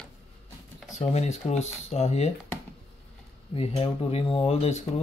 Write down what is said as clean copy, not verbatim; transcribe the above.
So many screws are here. We have to remove all the screws.